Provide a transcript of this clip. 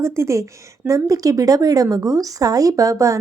ಆಗುತ್ತಿದೆ. ನಂಬಿಕೆ ಬಿಡಬೇಡ ಮಗು, ಸಾಯಿಬಾಬಾ.